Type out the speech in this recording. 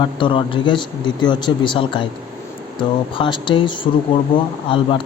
Rodriguez, দ্বিতীয় হচ্ছে বিশাল কাইথ। তো ফার্স্টেই শুরু করব আলবার্তো।